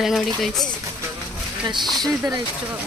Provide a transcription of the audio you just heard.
ನೋಡಿ guys, rush ಇದ್ದಾರೆ ಎಷ್ಟು.